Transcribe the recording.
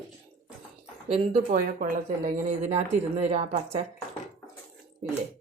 വെന്ത് പോയാൽ കൊള്ളത്തില്ല. ഇങ്ങനെ ഇതിനകത്തിരുന്ന് ആ പച്ച ഇല്ലേ.